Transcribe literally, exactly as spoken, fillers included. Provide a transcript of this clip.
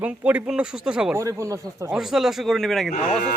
এবং পরিপূর্ণ সুস্থ সবল। পরিপূর্ণ সুস্থ সবল। অসুস্থ হলে দর্শক করে নেবে না কিন্তু। অসুস্থ।